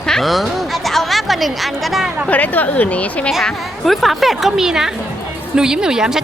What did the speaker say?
ฮะ อาจจะเอามากกว่าหนึ่งอันก็ได้หรอก เผื่อได้ตัวอื่นอย่างนี้ใช่ไหมคะอุ้ยฝาแฝดก็มีนะ หนูยิ้มหนูแย้ม.